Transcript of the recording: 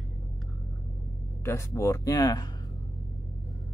Dashboardnya.